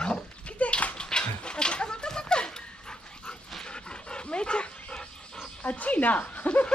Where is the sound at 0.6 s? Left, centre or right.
Left.